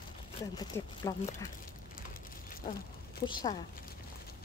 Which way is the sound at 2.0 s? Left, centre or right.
Left.